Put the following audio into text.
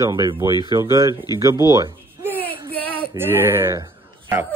Doing, baby boy? You feel good? You good boy? Yeah.